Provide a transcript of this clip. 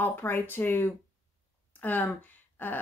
I'll pray to